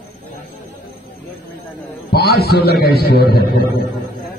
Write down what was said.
5-16 का स्कोर है।